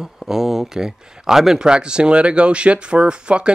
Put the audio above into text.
Oh, okay. I've been practicing let it go shit for fucking